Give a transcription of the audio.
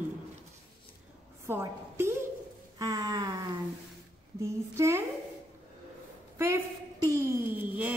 40 and these 10, 50.